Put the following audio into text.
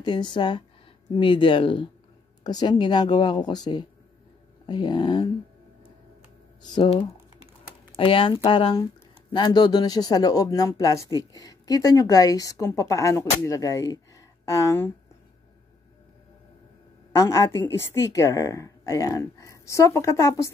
Natin sa middle. Kasi ang ginagawa ko kasi, ayan. So, ayan, parang naandodo na siya sa loob ng plastic. Kita nyo guys kung papaano ko inilagay ang ating sticker. Ayan. So, pagkatapos